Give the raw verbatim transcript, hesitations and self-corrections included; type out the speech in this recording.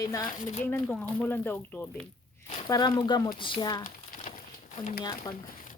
Na nagingnan ko nga humulan daw og tubig para mogamot siya. Unya pag.